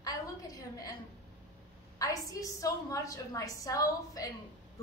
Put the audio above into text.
I look at him and I see so much of myself and the